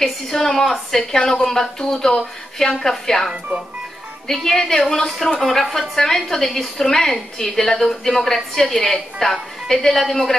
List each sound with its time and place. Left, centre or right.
0.0 s a woman's voice: centre
4.3 s a woman's voice: centre